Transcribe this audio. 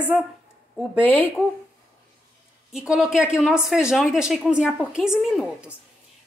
O bacon. E coloquei aqui o nosso feijão e deixei cozinhar por 15 minutos.